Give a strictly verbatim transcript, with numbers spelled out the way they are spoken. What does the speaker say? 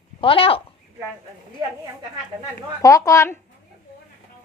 พอแล้ว เลี้ยงนี่ยังกะหักกันนั่นเนาะ พอก่อน